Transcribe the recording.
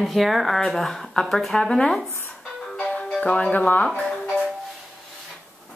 And here are the upper cabinets going along.